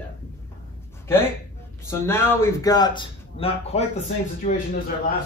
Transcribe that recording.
Okay, so now we've got not quite the same situation as our last